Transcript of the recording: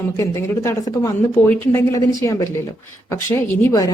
നമുക്ക് എന്തെങ്കിലും ഒരു തടസ്സം ഇപ്പം വന്ന് പോയിട്ടുണ്ടെങ്കിൽ അതിന് ചെയ്യാൻ പറ്റില്ലല്ലോ. പക്ഷേ ഇനി വരാൻ